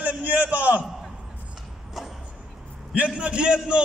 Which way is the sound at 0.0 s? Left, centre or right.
Right.